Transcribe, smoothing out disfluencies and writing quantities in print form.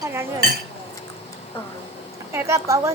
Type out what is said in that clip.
ค่นั้นเลย แล้วก็เปาก็